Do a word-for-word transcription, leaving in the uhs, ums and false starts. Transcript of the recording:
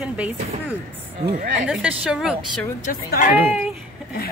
Based foods. Mm. And this is Sharuk. Sharuk just started.